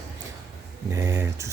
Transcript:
네.